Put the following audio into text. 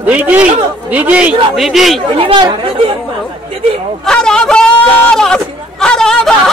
Didi, Didi, Didi.